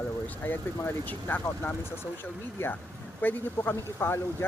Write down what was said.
Followers. Ayan po yung mga legit na account namin sa social media. Pwede niyo po kaming i-follow dyan.